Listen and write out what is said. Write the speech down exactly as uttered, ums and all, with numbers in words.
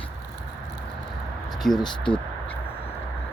Такі ростуть.